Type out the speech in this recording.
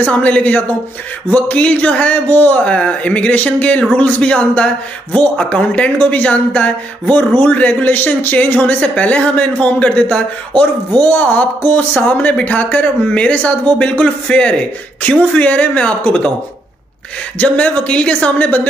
सामने लेके जाता हूँ। वकील जो है वो इमिग्रेशन के रूल्स भी जानता है, वो अकाउंटेंट को भी जानता है, वो rule regulation change होने से पहले हमें इन्फॉर्म कर देता है और वो आपको सामने बिठाकर मेरे साथ वो बिल्कुल फेयर है। क्यों फेयर है मैं आपको बताऊं। जब मैं वकील के सामने बंदे